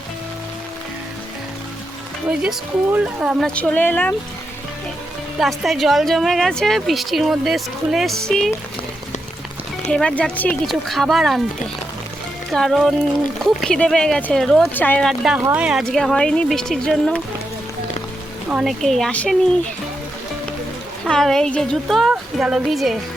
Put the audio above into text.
ওই যে স্কুল, আমরা চলে এলাম। রাস্তায় জল জমে গেছে, বৃষ্টির মধ্যে স্কুলে এসেছি। এবার যাচ্ছি কিছু খাবার আনতে, কারণ খুব খিদে পেয়ে গেছে। রোজ চায়ের আড্ডা হয়, আজকে হয়নি বৃষ্টির জন্য, অনেকেই আসেনি। আর এই যে জুতো গেল ভিজে।